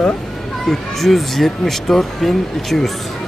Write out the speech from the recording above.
374.200.